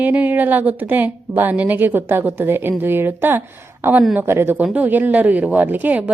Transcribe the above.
ಏನು ಹೇಳಲಾಗುತ್ತದೆ, ಬಾ ನಿನಗೆ ಗೊತ್ತಾಗುತ್ತದೆ ಎಂದು ಹೇಳುತ್ತಾ ಅವನನ್ನು ಕರೆದುಕೊಂಡು ಎಲ್ಲರೂ ಇರುವ ಅಲ್ಲಿಗೆ.